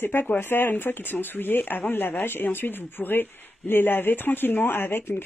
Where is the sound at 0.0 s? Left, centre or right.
Left.